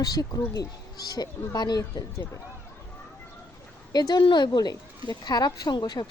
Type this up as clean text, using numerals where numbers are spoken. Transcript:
মানসিক রোগী সে বানিয়ে যাবে। এজন্যই বলে যে খারাপ সঙ্গ সব।